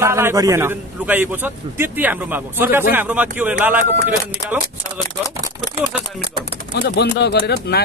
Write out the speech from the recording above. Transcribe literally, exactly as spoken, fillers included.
गरिएन, लुकाइएको छ, त्यति हाम्रो माग हो। सरकारसँग हाम्रो माग के हो भने लालाको प्रतिवेदन निकालौँ, सार्वजनिक गरौँ र त्यो अनुसार छानबिन गरौँ। अझ बन्द गरेर।